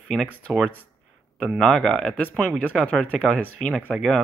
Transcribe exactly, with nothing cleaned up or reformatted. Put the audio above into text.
Phoenix towards the Naga. At this point, we just gotta try to take out his Phoenix, I guess.